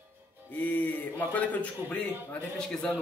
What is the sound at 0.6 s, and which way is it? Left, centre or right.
A woman's voice, centre.